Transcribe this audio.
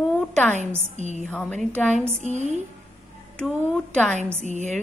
Times E. How many times E? 2 times E. Here.